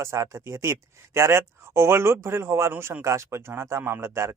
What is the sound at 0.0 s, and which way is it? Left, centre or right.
Speech, right.